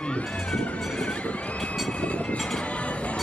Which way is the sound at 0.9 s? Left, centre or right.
Left.